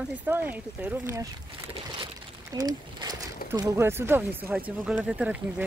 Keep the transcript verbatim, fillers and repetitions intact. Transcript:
Tamtej stronie i tutaj również. I tu w ogóle cudownie, słuchajcie, w ogóle wiaterek nie wieje.